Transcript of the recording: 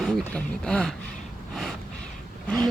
있답니다.